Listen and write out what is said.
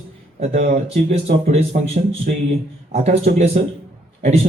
The chief guest of today's function, Shri Akash Chougule sir, Additional.